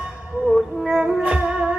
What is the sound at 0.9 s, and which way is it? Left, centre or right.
Music, centre.